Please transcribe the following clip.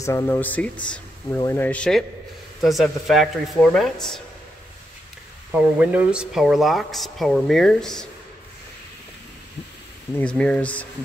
On those seats, really nice shape. Does have the factory floor mats, power windows, power locks, power mirrors. And these mirrors